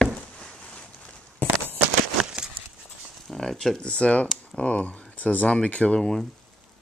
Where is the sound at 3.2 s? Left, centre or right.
Centre.